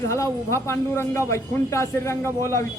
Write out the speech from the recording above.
झाला उभा पांडुरंग वैकुंठा श्रीरंग बोला.